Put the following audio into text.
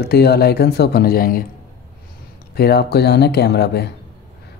करते ही all icons open हो जाएंगे। फिर आपको जाना है कैमरा पे।